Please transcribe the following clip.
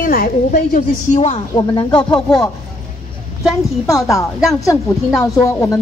来无非就是希望我们能够透过专题报道，让政府听到说我们。